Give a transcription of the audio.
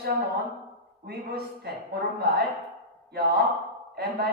On weave step 오른발 옆 왼발.